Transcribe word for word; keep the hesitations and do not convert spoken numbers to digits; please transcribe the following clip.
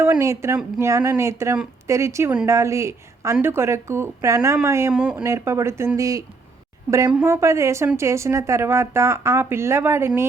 నేత్రం జ్ఞాననేత్రం తెరిచి ఉండాలి. అందుకొరకు ప్రాణాయామము నేర్పబడుతుంది. బ్రహ్మోపదేశం చేసిన తర్వాత ఆ పిల్లవాడిని.